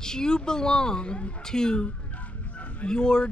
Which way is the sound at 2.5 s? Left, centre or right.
Left.